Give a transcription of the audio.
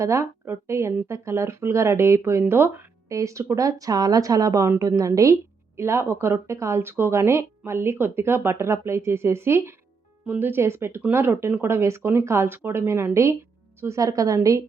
కదా, రొట్టె ఎంత కలర్ఫుల్గా రెడీ అయిపోయిందో. టేస్ట్ కూడా చాలా చాలా బాగుంటుందండి. ఇలా ఒక రొట్టె కాల్చుకోగానే మళ్ళీ కొద్దిగా బటర్ అప్లై చేసేసి ముందు చేసి పెట్టుకున్న రొట్టెను కూడా వేసుకొని కాల్చుకోవడమేనండి. చూసారు కదండి.